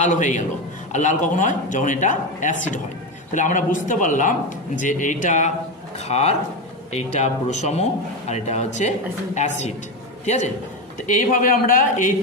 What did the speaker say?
হয়ে গেল। আর লাল কখন হয়? যখন এটা অ্যাসিড হয়। তাহলে আমরা বুঝতে পারলাম যে এইটা ক্ষার, এইটা প্রশম, আর এটা হচ্ছে অ্যাসিড। ঠিক আছে? তো এইভাবে আমরা এই